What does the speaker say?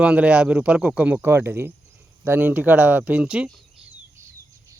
250 రూపాయలకు ఒక్క మొక్క పడ్డది. దాన్ని ఇంటికాడ పెంచి.